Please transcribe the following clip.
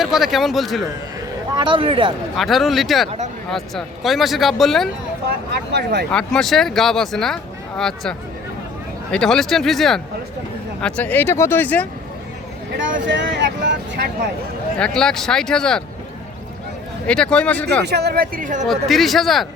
এর কথা কেমন বলছিল? 18 লিটার। 18 লিটার। আচ্ছা, কয় মাসের গাব বললেন? 8 মাস ভাই। 8 মাসের গাব আছে না? আচ্ছা, এটা হলস্টেইন ফ্রিজিয়ান। আচ্ছা, এইটা কত হয়েছে? এটা হচ্ছে 1,60,000 ভাই। 1,60,000। এটা কয় মাসের গাব? 30,000 ভাই, 30,000। ও, 30,000।